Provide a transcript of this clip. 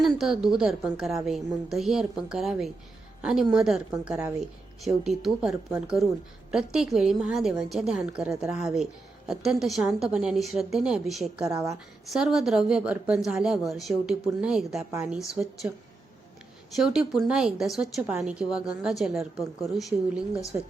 त्यानंतर दूध अर्पण करावे, मग दही अर्पण करावे आणि मध अर्पण करावे. शेवटी तूप अर्पण करून प्रत्येक वेळी महादेवांचे ध्यान करत राहावे. अत्यंत शांतपणे आणि श्रद्धेने अभिषेक करावा. सर्व द्रव्य अर्पण झाल्यावर शेवटी पुन्हा एकदा स्वच्छ पाणी किंवा गंगाजल अर्पण करून शिवलिंग स्वच्छ.